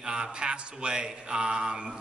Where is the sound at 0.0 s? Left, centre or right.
Right.